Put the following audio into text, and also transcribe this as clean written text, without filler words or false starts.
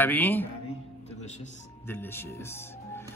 Abby. Delicious. Delicious.